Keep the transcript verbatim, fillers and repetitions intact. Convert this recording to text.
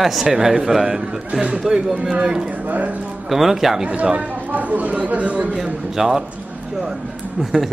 Sei my friend. E poi come lo chiami? Come lo chiami che George? Come lo devo chiamare? George? Jordan.